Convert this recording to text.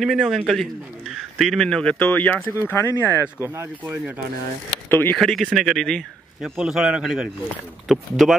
3 महीने हो गए अंकल जी, 3 महीने हो गए। तो यहाँ से कोई उठाने नहीं आया इसको? ना जी, कोई नहीं हटाने आया। तो ये खड़ी किसने करी थी? ये पुलिस वाले ने खड़ी करी थी। तो दोबारा।